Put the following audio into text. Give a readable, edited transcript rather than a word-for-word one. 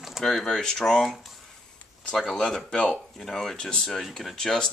Very, very strong. It's like a leather belt, you know, it just, you can adjust.